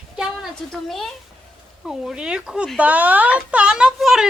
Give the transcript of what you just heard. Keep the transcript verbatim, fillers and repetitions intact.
কেমন আছো তুমি? ওরে খুদা, তা না পরে।